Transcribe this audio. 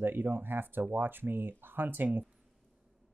That you don't have to watch me hunting.